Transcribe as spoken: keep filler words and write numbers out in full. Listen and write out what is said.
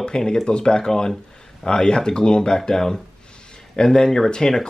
Pain to get those back on. Uh, you have to glue them back down. And then your retainer